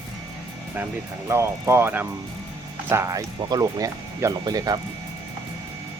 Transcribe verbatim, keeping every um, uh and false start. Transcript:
น้ำที่ถังรอบก็นำสายหัวกะโหลกเนี้ยหย่อนลงไปเลยครับ